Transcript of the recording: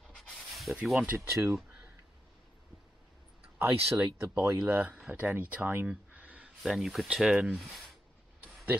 So if you wanted to isolate the boiler at any time, then you could turn this.